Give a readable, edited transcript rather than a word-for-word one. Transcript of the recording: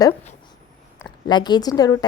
ലഗേജിന്റെ ഒരു.